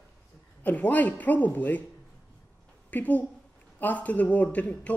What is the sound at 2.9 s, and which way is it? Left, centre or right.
A woman's voice, left.